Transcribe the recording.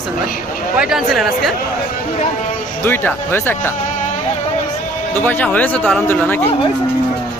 কয়টা আনছিলেন আজকে? দুইটা হয়েছে, একটা দু পয়সা হয়েছে তো আলহামদুলিল্লাহ নাকি?